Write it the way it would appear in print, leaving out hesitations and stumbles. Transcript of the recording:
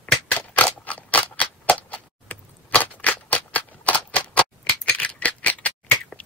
(no speech)